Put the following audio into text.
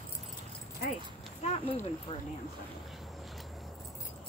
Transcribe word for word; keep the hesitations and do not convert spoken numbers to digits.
Hey, stop moving for a damn second.